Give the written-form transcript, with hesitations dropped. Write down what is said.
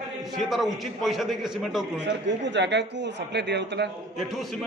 ସିଏ ତାର ଉଚିତ ପଇସା ଦେଇକି ସିମେଣ୍ଟ କିଣୁଛି। ସାର୍, କୋଉ କୋଉ ଜାଗାକୁ ସପ୍ଲାଏ ଦିଆଯାଉଥିଲା? ଏଠୁ ସିମେଣ୍ଟ।